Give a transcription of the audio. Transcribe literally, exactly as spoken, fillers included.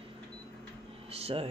So.